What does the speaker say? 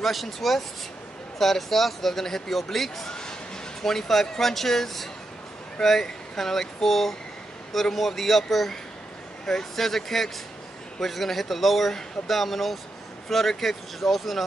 Russian twists, side to side, so that's gonna hit the obliques. 25 crunches, right? Kind of like full, a little more of the upper, right? Scissor kicks, which is gonna hit the lower abdominals. Flutter kicks, which is also gonna